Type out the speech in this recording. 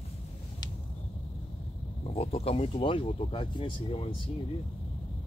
Não vou tocar muito longe, vou tocar aqui nesse remansinho ali.